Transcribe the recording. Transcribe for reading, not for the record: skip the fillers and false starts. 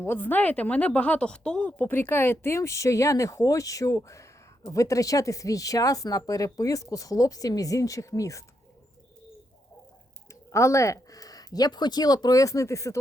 От знаєте, мене багато хто попрікає тим, що я не хочу витрачати свій час на переписку з хлопцями з інших міст. Але я б хотіла прояснити ситуацію.